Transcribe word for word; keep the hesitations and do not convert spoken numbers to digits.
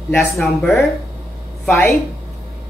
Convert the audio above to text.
Last number, five.